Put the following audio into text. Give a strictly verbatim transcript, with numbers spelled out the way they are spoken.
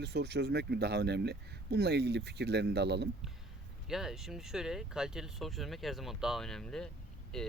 Soru çözmek mi daha önemli? Bununla ilgili fikirlerini de alalım. Ya şimdi şöyle, kaliteli soru çözmek her zaman daha önemli.